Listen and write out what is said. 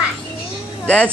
That's